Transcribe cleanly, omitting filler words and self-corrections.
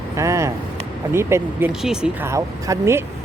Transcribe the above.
อันนี้เป็นเบียงคี้สีขาว คันนี้